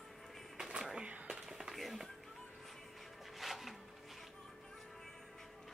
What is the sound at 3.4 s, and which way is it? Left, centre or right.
Music, centre.